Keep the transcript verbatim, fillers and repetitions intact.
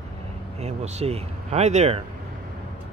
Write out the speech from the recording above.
And we'll see. Hi there.